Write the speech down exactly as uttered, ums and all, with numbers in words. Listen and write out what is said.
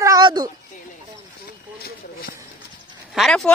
రావద్దు. అరే ఫోన్.